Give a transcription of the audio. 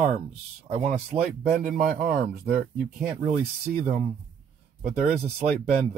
Arms. I want a slight bend in my arms. There, you can't really see them, but there is a slight bend.